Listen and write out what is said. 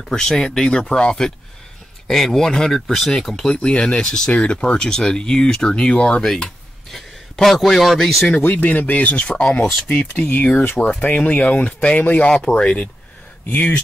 Percent dealer profit and 100% completely unnecessary to purchase a used or new RV. Parkway RV Center, we've been in business for almost 50 years. We're a family-owned, family-operated used